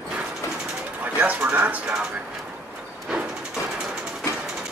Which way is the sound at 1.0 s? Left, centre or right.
Right.